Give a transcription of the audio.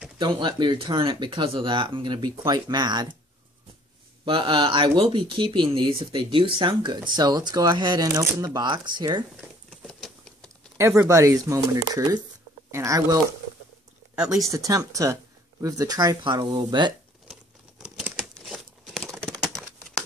Don't let me return it because of that. I'm going to be quite mad. But I will be keeping these if they do sound good. So let's go ahead and open the box here. Everybody's moment of truth. And I will at least attempt to move the tripod a little bit.